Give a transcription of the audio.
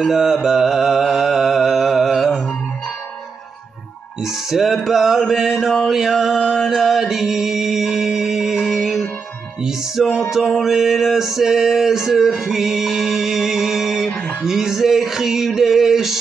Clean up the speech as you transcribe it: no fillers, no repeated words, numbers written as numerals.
Là-bas. Ils se parlent mais n'ont rien à dire. Ils s'entendent mais ne cessent de fuir. Ils écrivent des